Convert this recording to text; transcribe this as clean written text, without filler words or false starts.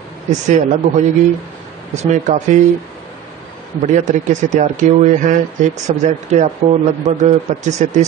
इससे अलग होएगी। इसमें काफ़ी बढ़िया तरीके से तैयार किए हुए हैं। एक सब्जेक्ट के आपको लगभग 25 से 30।